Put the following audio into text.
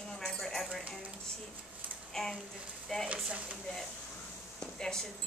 Rapper ever, and that is something that should be.